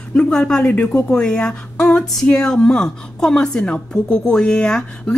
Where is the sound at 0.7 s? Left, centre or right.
Left.